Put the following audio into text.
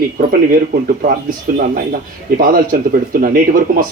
నీ కృపని వేడుకుంటూ ప్రార్థిస్తున్నాను నాయన. నీ పాదాలు చెంత పెడుతున్నా. నేటి వరకు మా.